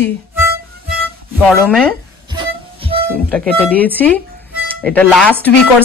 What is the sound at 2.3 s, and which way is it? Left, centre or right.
Music, centre.